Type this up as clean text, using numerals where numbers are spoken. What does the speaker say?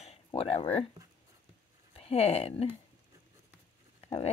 Whatever. Pin.